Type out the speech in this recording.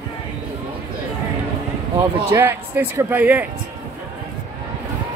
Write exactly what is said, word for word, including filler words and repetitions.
Oh, the Jets. This could be it.